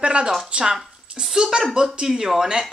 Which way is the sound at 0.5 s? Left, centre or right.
Right.